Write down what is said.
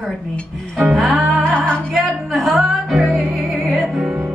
Heard me. I'm getting hungry.